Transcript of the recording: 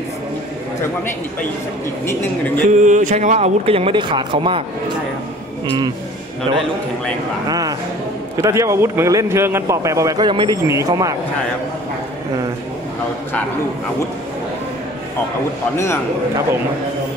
เสริมความแน่นอีกไปสักอีกนิดนึงถึงจะ คือใช้คำว่าอาวุธก็ยังไม่ได้ขาดเขามาก ใช่ครับ เราได้ลูกแข็งแรงกว่า คือถ้าเทียบอาวุธเหมือนเล่นเชิงกันปอแปะปอแปะก็ยังไม่ได้หนีเขามาก ใช่ครับ เราขาดลูกอาวุธ ออกอาวุธต่อเนื่อง ครับผม